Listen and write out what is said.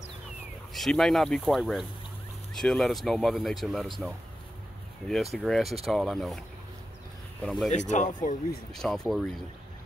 She may not be quite ready. She'll let us know. Mother Nature let us know. Yes, the grass is tall, I know. But I'm letting it grow. It's tall for a reason. It's tall for a reason.